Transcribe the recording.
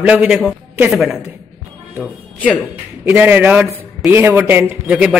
लोग भी देखो कैसे बनाते हैं। तो चलो, इधर है रॉड्स, ये है वो टेंट जो कि।